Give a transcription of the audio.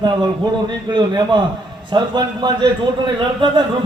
વરઘોડો નીકળ્યો ને એમાં સરપંચમાં જે ચૂંટણી લડતા હતા ને.